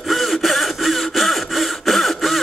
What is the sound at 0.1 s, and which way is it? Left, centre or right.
Sawing, centre.